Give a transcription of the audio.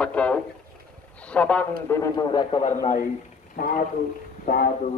සබන් දෙවිදු රැකවරණයි. සාදු සාදු.